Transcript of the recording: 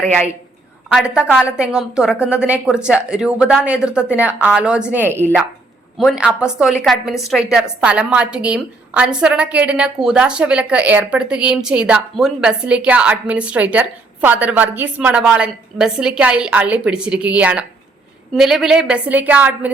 യായി. അടുത്ത കാലത്തെങ്ങും തുറക്കുന്നതിനെക്കുറിച്ച് രൂപതാ നേതൃത്വത്തിന് ആലോചനയേ ഇല്ല. മുൻ അപ്പസ്തോലിക് അഡ്മിനിസ്ട്രേറ്റർ സ്ഥലം മാറ്റുകയും അനുസരണക്കേടിന് കൂദാശ വിലക്ക് ഏർപ്പെടുത്തുകയും ചെയ്ത മുൻ basilica administrator father Varghese മണവാളൻ ബസിലിക്കായിൽ അള്ളിപ്പിടിച്ചിരിക്കുകയാണ്. നിലവിലെ ബസിലിക്ക.